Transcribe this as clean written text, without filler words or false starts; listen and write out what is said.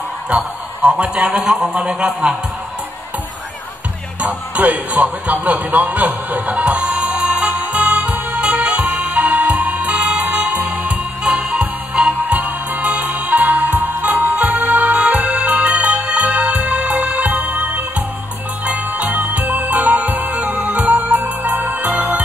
ครับ ออกมาแจมเลยครับ ออกมาเลยครับ มา ครับ ช่วยสอนให้กำเนิดพี่น้องเนอะ ช่วยกันครับ